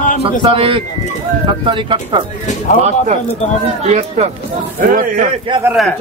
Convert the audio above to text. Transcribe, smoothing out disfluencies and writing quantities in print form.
70 1, 70 71, 72, 73, 74। क्या कर रहा है?